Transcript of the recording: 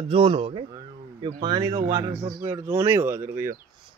John हो क्या यो पानीको वाटर सोर्सको एउटा जोनै हो हजुरको यो।